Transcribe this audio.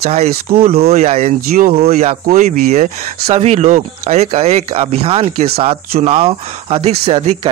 चाहे स्कूल हो या एनजीओ हो या कोई भी है, सभी लोग एक एक अभियान के साथ चुनाव अधिक से अधिक।